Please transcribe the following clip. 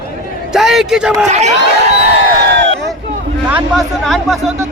ಜೈ ಕಿಚ್ಚ. ನಾನ್ boss, ನಾನ್ boss ಅಂತ.